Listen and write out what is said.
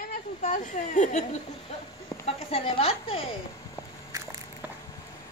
Me asustaste. Para que se levante.